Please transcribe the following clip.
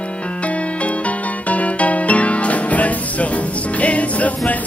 Flintstones, it's the Flintstones.